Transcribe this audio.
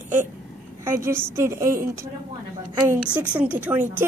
I just did 8 into, I mean 6 into 22.